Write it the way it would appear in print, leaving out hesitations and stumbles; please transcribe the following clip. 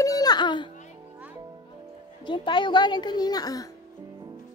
Kanina ah. Diyan tayo galing kanina ah.